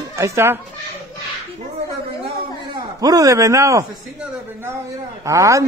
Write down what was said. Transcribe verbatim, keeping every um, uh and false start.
Ahí está. Puro de venado, mira. Puro de venado. Asesino de venado, mira. Ah.